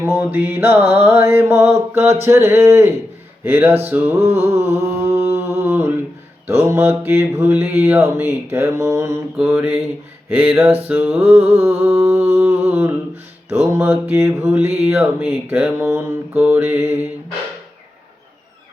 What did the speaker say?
মদিনায় মক্কা ছেড়ে, হে রাসূল, তোমাকে ভুলি আমি কেমন করে? হে রাসূল, তোমাকে ভুলি আমি কেমন করে?